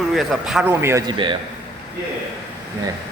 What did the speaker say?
위해서 바로 미어집이에요. 예. 네.